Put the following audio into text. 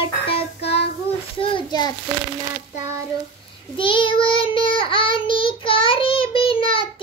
टका हो सो जाते ना तारो. देवन आणि करे बिना.